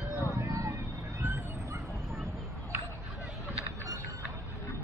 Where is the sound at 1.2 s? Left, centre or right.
Right.